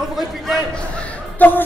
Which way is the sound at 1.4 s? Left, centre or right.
Left.